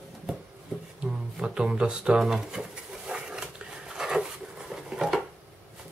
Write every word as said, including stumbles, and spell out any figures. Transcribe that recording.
Потом достану.